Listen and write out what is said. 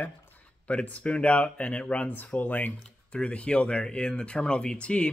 But it's spooned out and it runs full length through the heel there. In the Terminal VT,